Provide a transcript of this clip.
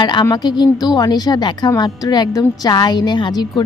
আর আমাকে কিন্তু অনিশা দেখা মাত্র একদম চা এনে হাজির করে।